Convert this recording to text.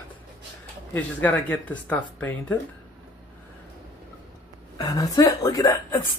You just gotta get this stuff painted. And that's it. Look at that. It's